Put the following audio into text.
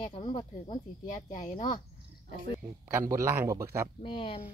คันมันบ่ถืกมันสิเสียใจเนาะ ก็ซื้อ กันบนล่างบ่เบิกทรัพย์ แม่น